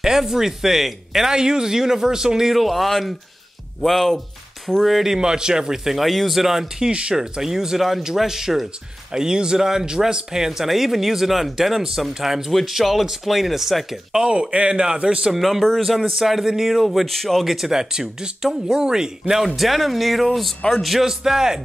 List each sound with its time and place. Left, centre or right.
0.0 s a man's voice: centre
2.5 s speech: centre
4.8 s a man's voice: centre
5.9 s speech: centre
6.8 s a man's voice: right
7.2 s a man's voice: centre
14.2 s a man's voice: right
15.3 s a man's voice: centre
19.4 s a man's voice: centre